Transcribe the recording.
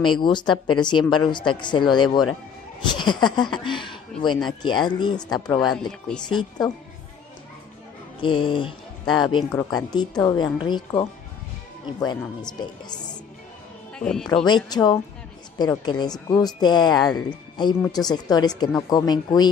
Me gusta, pero sin embargo está que se lo devora. Bueno, aquí Ali está probando el cuisito, que está bien crocantito, bien rico. Y bueno, mis bellas, buen provecho. Espero que les guste. Hay muchos sectores que no comen cuy.